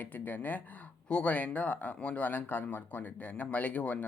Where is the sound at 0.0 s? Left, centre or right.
Left.